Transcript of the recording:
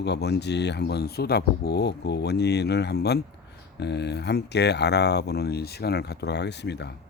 뭔지 한번 쏟아보고 그 원인을 한번 함께 알아보는 시간을 갖도록 하겠습니다.